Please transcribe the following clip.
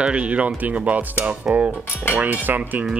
You don't think about stuff, or when it's something